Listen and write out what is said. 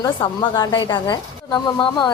செம்ம காண்டாயிட்டாங்க. நம்ம மாமா.